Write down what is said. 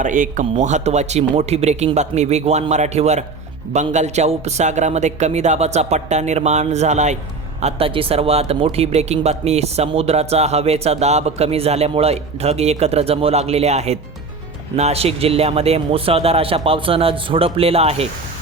एक महत्त्वाची मोठी ब्रेकिंग बातमी वेगवान मराठीवर. बंगालच्या उपसागरामध्ये कमी दाबाचा पट्टा निर्माण झालाय. आत्ताची सर्वात मोठी ब्रेकिंग बातमी, समुद्राचा हवेचा दाब कमी झाल्यामुळं ढग एकत्र जमू लागलेले आहेत. नाशिक जिल्ह्यामध्ये मुसळधार अशा पावसानं झोडपलेलं आहे.